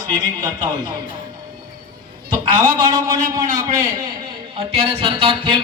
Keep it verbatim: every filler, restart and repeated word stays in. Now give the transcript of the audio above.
Swimming કરતા હોય છે. તો આવા બાળકોને પણ આપણે અત્યારે સરકાર ખેલ.